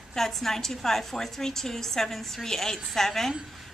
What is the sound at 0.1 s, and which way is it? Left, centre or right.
A woman's voice, centre.